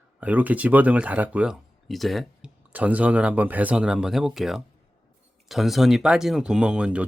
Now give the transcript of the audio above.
이렇게 집어등을 달았고요. 이제 전선을 한번 배선을 한번 해볼게요. 전선이 빠지는 구멍은 요